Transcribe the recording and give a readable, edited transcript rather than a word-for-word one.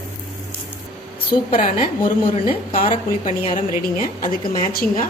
சூப்பரான மொறுமொறுன்னு காரக்குழி பணியாரம் ரெடிங்க. அதுக்கு மேட்சிங்காக